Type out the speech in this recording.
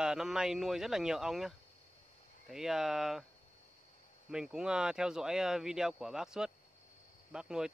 Năm nay nuôi rất là nhiều ong nhá. Thấy mình cũng theo dõi video của bác suốt. Bác nuôi.